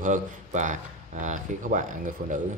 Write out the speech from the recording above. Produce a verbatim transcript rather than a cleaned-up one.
Hơn. Và à, khi các bạn người phụ nữ.